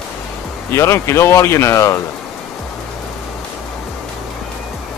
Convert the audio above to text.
Yarım kilo var yine herhalde.